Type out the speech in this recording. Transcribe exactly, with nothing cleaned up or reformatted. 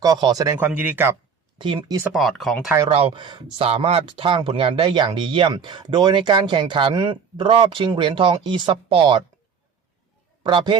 ก็ขอแสดงความยินดีกับทีม e-sport ของไทยเราสามารถสร้างผลงานได้อย่างดีเยี่ยม โดยในการแข่งขันรอบชิงเหรียญทอง e-sport ประเภท